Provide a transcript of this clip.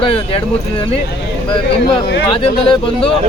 2-3 ದಿನದಲ್ಲಿ ನಿಮ್ಮ ಮಾಧ್ಯಮದಲ್ಲೇ ಬಂದು.